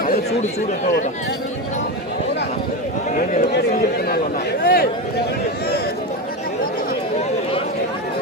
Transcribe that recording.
అదే చూడు చూడు ఎట్లా పోతా. నేను క్వశ్చన్ చెప్తున్నాను అన్న.